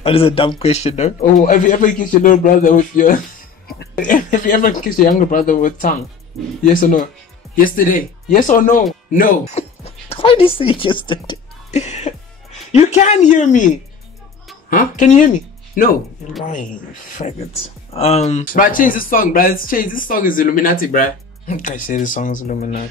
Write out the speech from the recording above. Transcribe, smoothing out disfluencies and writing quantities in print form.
That is a dumb question, though. Oh, have you ever kissed your little brother with your... Have you ever kissed your younger brother with tongue? Yes or no? Yesterday. Yes or no? No. Why did you say yesterday? You can hear me. Huh? Can you hear me? No. You're lying, you faggot. Bruh, change this song, bruh. Let's change. This song is Illuminati, bruh. I say this song is Illuminati.